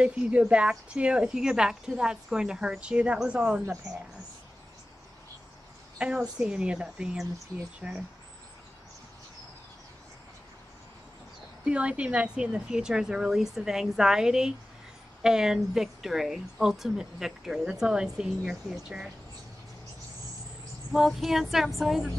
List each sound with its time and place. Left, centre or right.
0.0 s speech: centre
5.9 s speech: centre
11.6 s speech: centre
20.9 s speech: centre